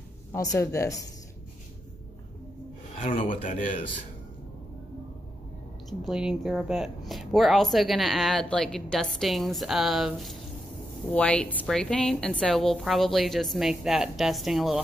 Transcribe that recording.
Also this. I don't know what that is. It's bleeding through a bit. We're also gonna add like dustings of white spray paint, and so we'll probably just make that dusting a little